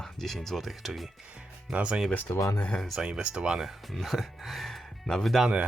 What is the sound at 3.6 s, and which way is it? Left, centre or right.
Speech, centre.